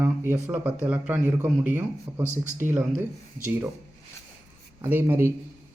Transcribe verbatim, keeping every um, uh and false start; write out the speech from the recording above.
எஃப்ல பத்து எலக்ட்ரான் இருக்க முடியும். அப்போ சிக்ஸ் டியில் வந்து ஜீரோ. அதே மாதிரி.